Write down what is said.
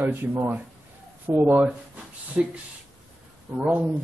Showed you my 4x6 wrong.